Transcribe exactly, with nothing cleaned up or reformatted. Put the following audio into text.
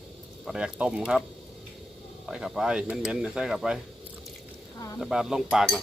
ปลาแดกต้มครับ ใส่เข้าไปเหม็นๆเนี่ยใส่เข้าไป หอม แต่บาดลงปากนะ